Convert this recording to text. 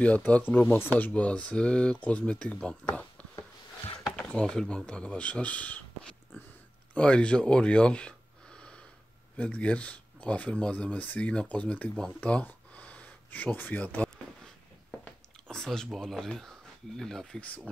Fiyata klor masaj boyası Kozmetik Bank'ta. Kuaför Bank'ta arkadaşlar. Ayrıca Orial Vedger kuaför malzemesi yine Kozmetik Bank'ta şok fiyata. Saç bağları Lila Fix.